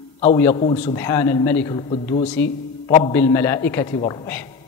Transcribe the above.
أو يقول سبحان الملك القدوس رب الملائكة والروح.